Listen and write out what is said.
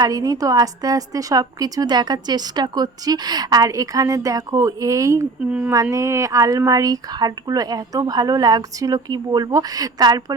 পারিনি, তো আস্তে আস্তে সব কিছু দেখার চেষ্টা করছি। আর এখানে দেখো এই মানে আলমারি খাটগুলো এত ভালো লাগছিল কি বলবো। তারপর।